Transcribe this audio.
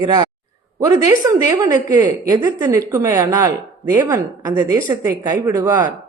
ஒரு தேசம் தேவனுக்கு எதிர்த்து நிற்குமேயானால் தேவன் அந்த தேசத்தை கைவிடுவார்.